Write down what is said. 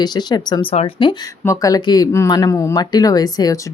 చేసేసి ఎప్సమ్ సాల్ట్ని మొక్కలకి మనము మట్టిలో వేసేయచ్చు.